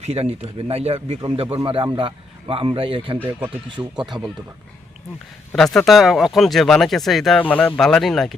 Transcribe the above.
ফিরা নিতে হবে, নাইলে বিক্রম দেববর্মারে আমরা এখান থেকে কত কিছু কথা বলতে পারবো। রাস্তাটা এখন যে বানাইতেছে এটা মানে বালানি নাকি?